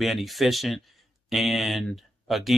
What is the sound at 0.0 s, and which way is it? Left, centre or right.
Speech, centre.